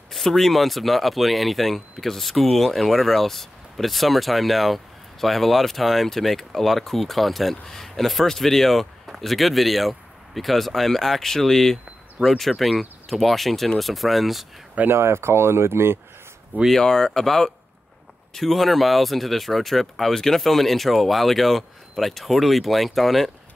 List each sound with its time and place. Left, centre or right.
0.1 s speech: centre
14.9 s speech: right
16.7 s speech: centre